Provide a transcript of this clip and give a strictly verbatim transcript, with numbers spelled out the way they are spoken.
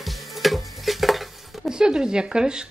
Ну все, друзья, крышка.